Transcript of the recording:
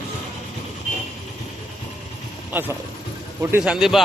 పుట్టి సందీప్.